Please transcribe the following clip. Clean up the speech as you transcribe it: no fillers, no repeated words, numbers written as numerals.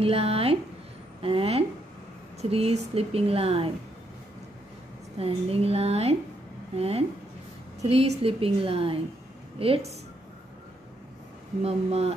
Line and 3 sleeping line. Standing line and 3 sleeping line. It's Mamma.